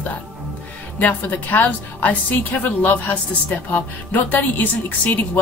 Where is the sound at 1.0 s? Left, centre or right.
Left.